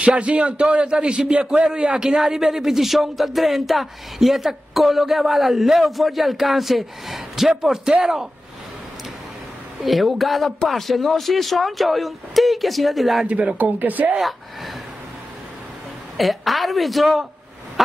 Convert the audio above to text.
Jairzinho Antonio ta ricibi e cuero y aki na riba e ripeticion ta drenta y e ta coloca e bala leu for di alcance dje portero. E hugada parce no si Soncho hoy un tiki asina dilanti, pero con que sea e arbitro.